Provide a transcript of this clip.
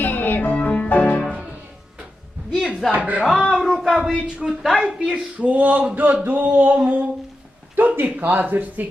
Дід забрав рукавичку та й пішов додому. Тут і казочці.